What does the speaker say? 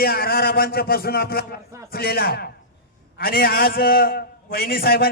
आराराबांच्या पासून आपला वारसा असलेला आणि आज वहिनी साहेबांच्या.